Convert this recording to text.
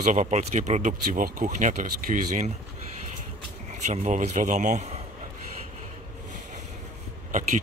Polskiej produkcji, bo kuchnia to jest cuisine. Wszem wobec wiadomo. A.